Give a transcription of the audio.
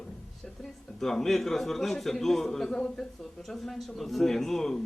Ще 300? Да, ми якраз Ваше вернемося до. керівництво казало 500, вже зменшило до Ні, ну.